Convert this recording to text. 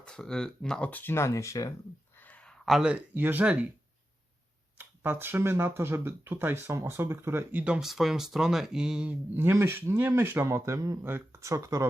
Na odcinanie się, ale jeżeli patrzymy na to, żeby tutaj są osoby, które idą w swoją stronę i nie myślą o tym, co kto robi.